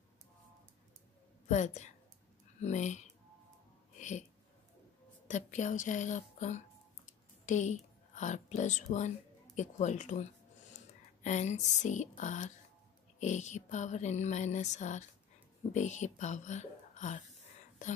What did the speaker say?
पद में है, तब क्या हो जाएगा आपका T r plus 1 equal to NCR a की power n minus r b की पावर are. तो।